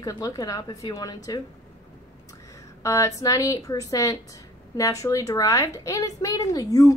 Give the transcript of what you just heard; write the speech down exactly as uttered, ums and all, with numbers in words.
You could look it up if you wanted to. Uh, it's ninety-eight percent naturally derived, and it's made in the U.